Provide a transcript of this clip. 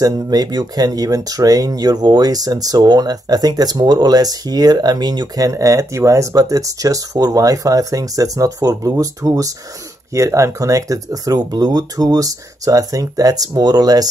And maybe you can even train your voice and so on. I think that's more or less here. I mean, you can add device, but it's just for Wi-Fi things. That's not for Bluetooth. Here I'm connected through Bluetooth, so I think that's more or less